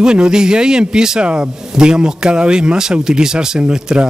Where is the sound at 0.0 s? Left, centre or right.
Centre.